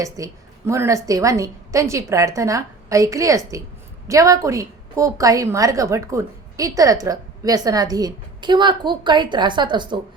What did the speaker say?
असते, म्हणूनच देवांनी त्यांची प्रार्थना ऐकली असते. जेव्हा कोणी खूप काही मार्ग भटकून इतरत्र व्यसनाधीन किंवा खूप काही त्रासात असतो.